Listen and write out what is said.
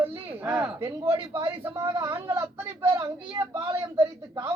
சொல்லி தென்கோடி பாரிசமாக ஆண்கள் அத்தனை பேர் அங்கேயே பாளையம் தரித்து.